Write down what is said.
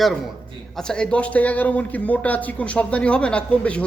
11 মণ। জি। আচ্ছা, এই 10 থেকে 11 মণ কি মোটা চিকন সব ধানই হবে না কম বেশি?